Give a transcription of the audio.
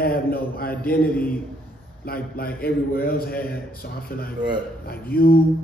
Have no identity like everywhere else had. So I feel like you.